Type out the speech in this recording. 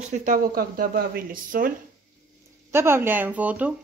После того, как добавили соль, добавляем воду.